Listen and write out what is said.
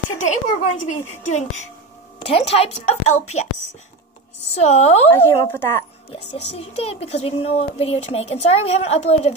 Today we're going to be doing 10 types of LPS. So I came up with that. Yes, you did, because we didn't know what video to make. And sorry we haven't uploaded a